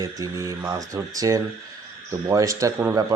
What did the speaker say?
তিনি মাছ ধরছেন। তো বয়সটা কোনো ব্যাপার।